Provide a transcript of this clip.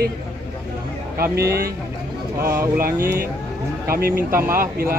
Kami ulangi, kami minta maaf bila